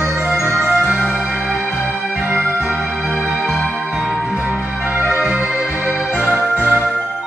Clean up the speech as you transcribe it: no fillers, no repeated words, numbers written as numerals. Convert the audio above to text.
(no speech)